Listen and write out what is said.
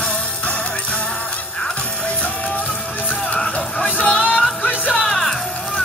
こいしょ。